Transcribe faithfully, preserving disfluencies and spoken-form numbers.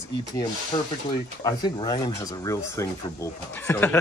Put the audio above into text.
E P Ms perfectly. I think Ryan has a real thing for bullpups.